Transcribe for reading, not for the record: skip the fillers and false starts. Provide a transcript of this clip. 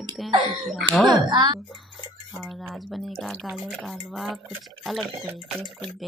हैं तो चढ़ाते हैं। और आज बनेगा गाजर का हलवा कुछ अलग तरीके से, कुछ।